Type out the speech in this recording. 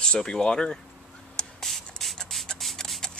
Soapy water.